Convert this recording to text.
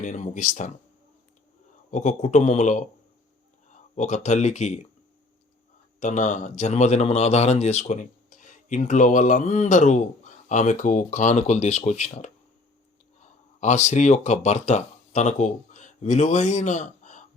నేను ముగిస్తాను. ఒక కుటుంబంలో ఒక తల్లికి తన జన్మదినమును ఆధారం చేసుకొని ఇంట్లో వాళ్ళందరూ ఆమెకు కానుకలు తీసుకొచ్చినారు. ఆ స్త్రీ యొక్క భర్త తనకు విలువైన